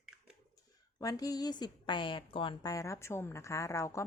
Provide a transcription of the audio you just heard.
วันที่ 28 ก่อนไปรับชมนะคะ เราก็